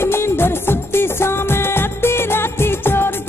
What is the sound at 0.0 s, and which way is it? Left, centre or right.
Music, left.